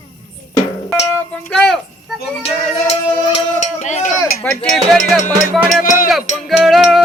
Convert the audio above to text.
பொங்கல் பட்டி பெருக பால்பான பொங்க பொங்கலோ.